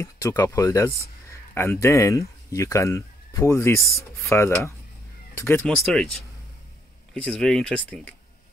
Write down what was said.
Two cup holders, and then you can pull this further to get more storage, which is very interesting.